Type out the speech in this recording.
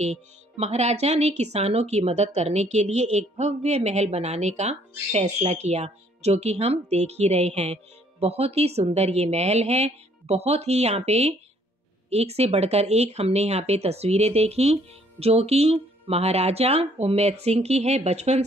महाराजा ने किसानों की मदद करने के लिए एक भव्य महल बनाने का फैसला किया, जो कि हम देख ही रहे हैं। बहुत ही सुंदर ये महल है। बहुत ही यहाँ पे एक से बढ़कर एक हमने यहाँ पे तस्वीरें देखी, जो कि महाराजा उम्मेद सिंह की है। बचपन।